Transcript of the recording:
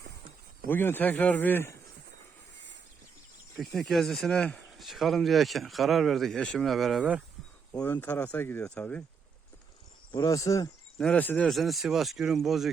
Bugün tekrar bir piknik gezisine çıkalım diye karar verdik eşimle beraber. O ön tarafta gidiyor tabi. Burası neresi derseniz Sivas Gürün Bozüyük.